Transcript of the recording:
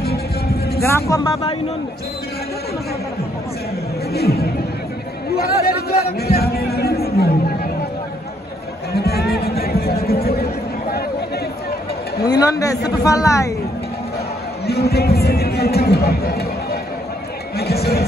Grand combat baa ngi noonu de. Mu ngi noonu de, surtout Fallaye.